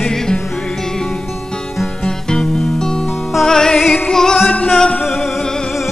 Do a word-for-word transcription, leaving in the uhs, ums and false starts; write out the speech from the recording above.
Bring. I could never.